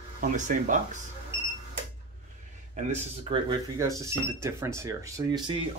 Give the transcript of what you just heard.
On the same box. And this is a great way for you guys to see the difference here. So you see